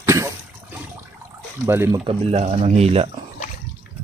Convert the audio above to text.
Bali magkabilaan ng hila.